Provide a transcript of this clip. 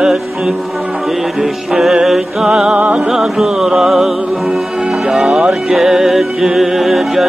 Sür, şeytana durar. Yar gedir.